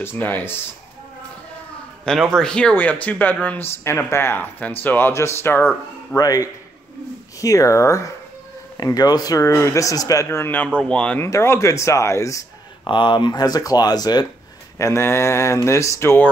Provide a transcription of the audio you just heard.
Is nice. And over here we have two bedrooms and a bath. And so I'll just start right here and go through. This is bedroom number one. They're all good size. Has a closet. And then this door